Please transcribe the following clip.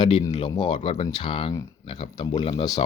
ดินหลวงพ่อออดวัดบัญช้างนะครับตำบลลำตะเสา